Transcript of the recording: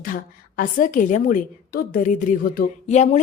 असं केल्यामुळे तो दरिद्री होतो. यामुळे.